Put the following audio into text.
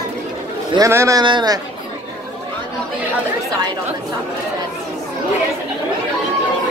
هنا هنا هنا هنا. On the other side, on the top of it.